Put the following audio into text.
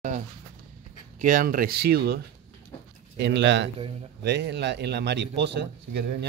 Quedan residuos en la, ¿ves? En la mariposa. Si querés venir.